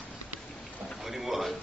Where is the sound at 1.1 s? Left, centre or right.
Centre.